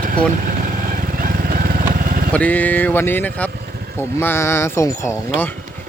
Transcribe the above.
ทุกคน พอดีวันนี้นะครับ ผมมาส่งของเนาะ